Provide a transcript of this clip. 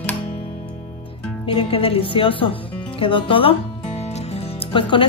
Miren qué delicioso quedó todo. Pues con